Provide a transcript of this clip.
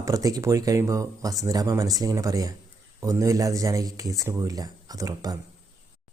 അപ്പുറത്തേക്ക് പോയി കഴിയുമ്പോൾ വസുന്ധരാമ്മ മനസ്സിലിങ്ങനെ പറയാ, ഒന്നുമില്ലാതെ ജാനകി കേസിന് പോയില്ല, അതുറപ്പാണ്.